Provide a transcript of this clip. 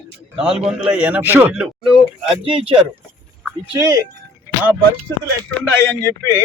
480 ఇళ్ళు అర్జీ ఇచ్చారు. ఇచ్చి మా పరిస్థితులు ఎట్లున్నాయి అని చెప్పి.